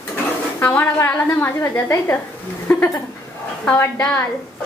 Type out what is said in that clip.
আমার আবার আলাদা মাছ ভাজা, তাই তো? আবার ডাল।